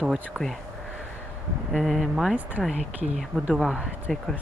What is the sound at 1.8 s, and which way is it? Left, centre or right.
Speech, centre.